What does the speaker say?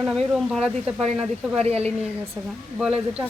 আমি রুম ভাড়া দিতে পারি না দেখে বাড়িয়ালি নিয়ে গেছে গা। বলে যে টাকা।